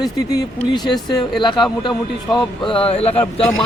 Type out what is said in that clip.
পরিস্থিতি, পুলিশ এসছে, এলাকা মোটামুটি সব এলাকার যারা।